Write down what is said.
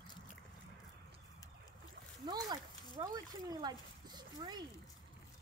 No, like throw it to me like straight.